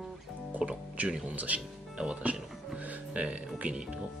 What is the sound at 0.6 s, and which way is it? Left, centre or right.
Speech, right.